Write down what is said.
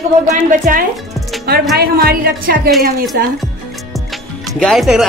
भगवान बचाए और भाई हमारी रक्षा करे हमेशा। गाइस अगर।